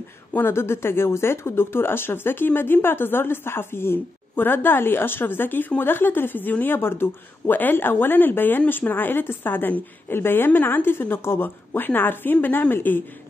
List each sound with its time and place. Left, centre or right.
0.3 s speech: left